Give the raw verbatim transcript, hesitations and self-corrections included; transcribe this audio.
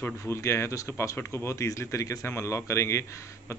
Password भूल गया है तो इसके पासवर्ड को बहुत ईजिली तरीके से हम अनलॉक करेंगे।